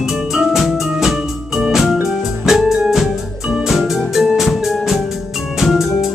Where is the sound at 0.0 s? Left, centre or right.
Centre.